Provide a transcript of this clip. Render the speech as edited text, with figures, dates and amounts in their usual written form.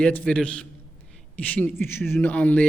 Verir. İşin iç yüzünü anlayabilir.